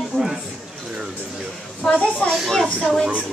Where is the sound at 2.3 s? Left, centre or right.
Centre.